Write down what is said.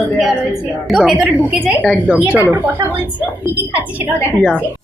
দেওয়া রয়েছে। তো ভেতরে ঢুকে যাই, গিয়ে একদম, চলো। তারপর কথা বলছি, কি কি খাচ্ছি সেটাও দেখাচ্ছি।